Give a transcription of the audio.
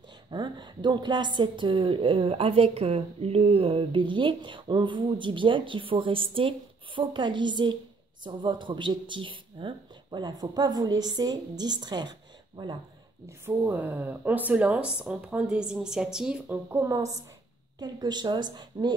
Hein. Donc là, avec le bélier, on vous dit bien qu'il faut rester focalisé sur votre objectif. Hein. Voilà, il ne faut pas vous laisser distraire. Voilà, il faut, on se lance, on prend des initiatives, on commence quelque chose, mais